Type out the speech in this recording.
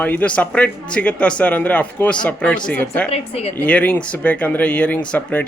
ಇದು ಸಪ್ರೇಟ್ ಸಿಗುತ್ತಾ ಸರ್? ಅಂದರೆ of course separate ಸಿಗುತ್ತೆ. ಸಪ್ರೇಟ್ ಸಿಗುತ್ತೆ. ಇಯರಿಂಗ್ಸ್ ಬೇಕಂದ್ರೆ ಇಯರಿಂಗ್ ಸಪ್ರೇಟ್.